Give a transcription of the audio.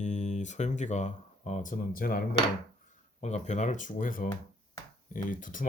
이 소염기가 저는 제 나름대로 뭔가 변화를 추구해서 이 두툼한.